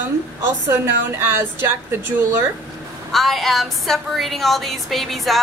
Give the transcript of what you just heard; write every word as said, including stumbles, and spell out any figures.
Also known as Jack the Jeweler. I am separating all these babies out.